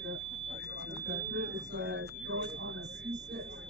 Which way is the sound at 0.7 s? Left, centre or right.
Right.